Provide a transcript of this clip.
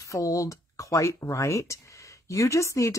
Fold quite right, you just need to